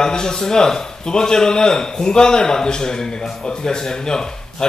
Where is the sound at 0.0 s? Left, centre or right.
Centre.